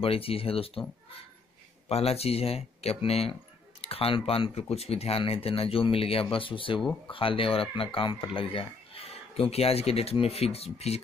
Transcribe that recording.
बड़ी चीज़ है दोस्तों। पहला चीज़ है कि अपने खान पान पर कुछ भी ध्यान नहीं देना, जो मिल गया बस उसे वो खा ले और अपना काम पर लग जाए। क्योंकि आज के डेट में।